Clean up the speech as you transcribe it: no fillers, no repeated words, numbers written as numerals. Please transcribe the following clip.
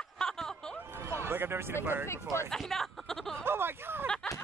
Like I've never seen a bird before. I know. Oh my god!